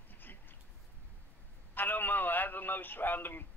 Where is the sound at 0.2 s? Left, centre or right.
Left.